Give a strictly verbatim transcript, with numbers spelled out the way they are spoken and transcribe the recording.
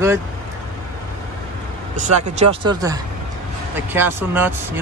Good. The slack adjusters, the, the castle nuts, you